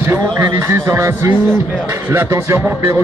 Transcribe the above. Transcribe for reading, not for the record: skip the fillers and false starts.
Clinicis en dessous. La tension monte, mais.